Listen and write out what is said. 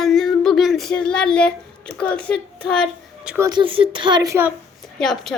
Bugün sizlerle çikolata süt tarif yapacağız.